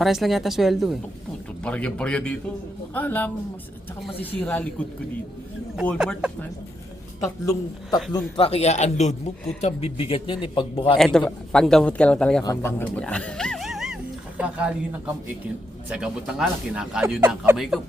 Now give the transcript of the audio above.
Parehas lang yata sweldo eh. Puto, barya-barya dito. Akala mo, tsaka masisira likod ko dito. Walmart, man. Tatlong truck i-unload mo. Putya, bibigat niyan eh. Pagbuhatin Eto, panggamot ka lang talaga, panggamot. Panggamot lang. Tsaka kakalihin ng kamay. Eh, sa gamot na nga lang, kinakalyo na ang kamay ko.